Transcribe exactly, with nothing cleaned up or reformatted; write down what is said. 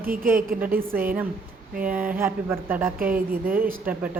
ഈ കേക്കിന്റെ ഡിസൈനും ഹാപ്പി ബർത്ത്ഡേ ഒക്കെ എഴുതിയത് ഇഷ്ടപ്പെട്ടു.